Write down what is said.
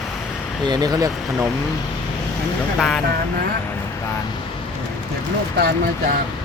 นี่อันนี้เขาเรียกขนม อันนี้ ขนมตาล นะ ขนมตาล เก็บลูกตาลมาจาก